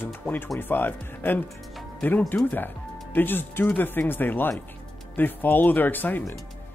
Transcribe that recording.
in 2025, and they don't do that. They just do the things they like. They follow their excitement.